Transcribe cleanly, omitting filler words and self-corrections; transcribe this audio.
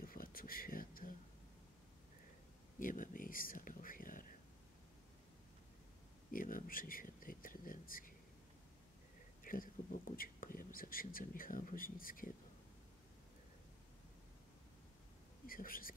Władców świata nie ma miejsca na ofiarę. Nie ma mszy świętej trydenckiej. Dlatego Bogu dziękujemy za księdza Michała Woźnickiego i za wszystkich.